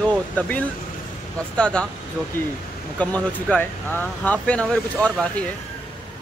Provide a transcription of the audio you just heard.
तो तबील रास्ता था जो कि मुकम्मल हो चुका है। Half an hour कुछ और बाकी है।